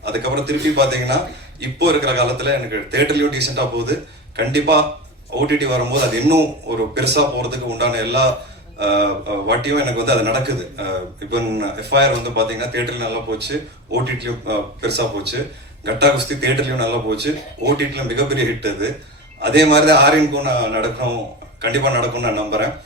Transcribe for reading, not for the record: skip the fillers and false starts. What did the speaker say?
அதுக்கப்புறம் திருப்பி பார்த்தீங்கன்னா இப்போ இருக்கிற காலத்தில் எனக்கு தேட்டர்லையும் டீசெண்டாக போகுது. கண்டிப்பாக ஓடிடி வரும்போது அது இன்னும் ஒரு பெருசாக போகிறதுக்கு உண்டான எல்லா வாட்டியும் எனக்கு வந்து அது நடக்குது. இப்போ எஃப்ஐஆர் வந்து பார்த்தீங்கன்னா தேட்டர்லையும் நல்லா போச்சு, ஓடிடிலையும் பெருசாக போச்சு. கட்டா குஸ்தி தேட்டர்லையும் நல்லா போச்சு, ஓடிடிலையும் மிகப்பெரிய ஹிட் அது. அதே மாதிரி தான் ஆரியனுக்கும் நான் நடக்கும், கண்டிப்பாக நடக்கும்னு நான் நம்புறேன்.